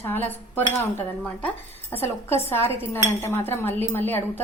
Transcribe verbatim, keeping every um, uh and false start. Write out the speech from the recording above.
చాలా సూపర్గా ఉంటుంది అనమాట. అసలు ఒక్కసారి తిన్నారంటే మాత్రం మళ్ళీ మళ్ళీ అడుగుతారు.